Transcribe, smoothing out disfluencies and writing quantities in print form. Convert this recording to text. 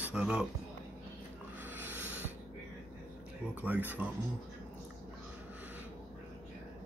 Set up. Look like something.